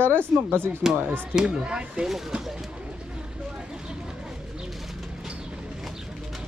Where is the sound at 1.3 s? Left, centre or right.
Centre.